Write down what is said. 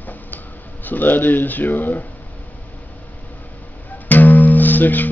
So that is your 6.